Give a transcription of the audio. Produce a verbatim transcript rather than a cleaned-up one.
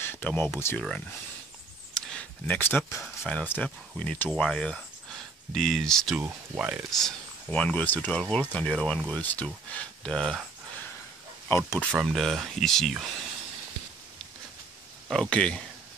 the more boost you'll run. Next up, final step, we need to wire these two wires. One goes to twelve volts and the other one goes to the output from the E C U. Okay.